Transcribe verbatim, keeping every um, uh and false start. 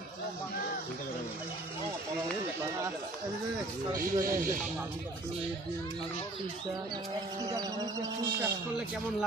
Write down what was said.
এক বিঘা জমিতে ফুল চাষ করলে কেমন?